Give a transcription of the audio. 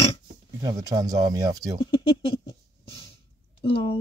You can have the trans army after you. Lol.